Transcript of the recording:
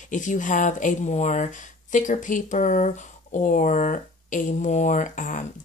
If you have a more thicker paper or a more